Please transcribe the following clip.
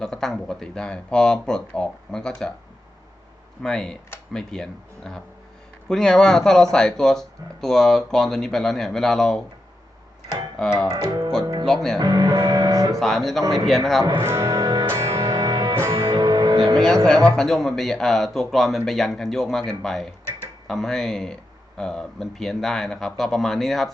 เราก็ตั้งปกติได้ พอปลดออกมันก็จะ ไม่เพี้ยนนะครับ พูดง่ายๆว่าถ้าเราใส่ตัวกรอนตัวนี้ไปแล้วเนี่ย เวลาเรา กดล็อกเนี่ย สายมันจะต้องไม่เพี้ยนนะครับ เนี่ยไม่งั้นแสดงว่าคันโยกมันไปตัวกรอนมันไปยันคันโยกมากเกินไป ทำให้ มันเพี้ยนได้นะครับ ก็ประมาณนี้นะครับ